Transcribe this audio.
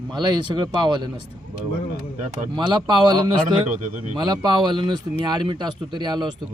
मला हे सगळं पावालं नसतं. बरोबर ना? त्यात मला पावालं नसतं. ॲडमिट होते तुम्ही. मला पावालं नसतं. मी ॲडमिट असतो तरी आलो असतो.